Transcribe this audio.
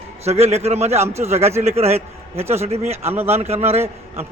सगळे लेकरं म्हणजे आमचे जगाचे लेकरं आहेत, ह्याच्यासाठी मी अन्नदान करणार आहे. आणि.